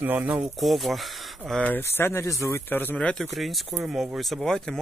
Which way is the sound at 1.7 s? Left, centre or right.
Left.